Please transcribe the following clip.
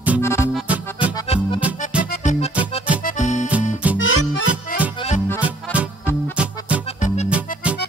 (no speech)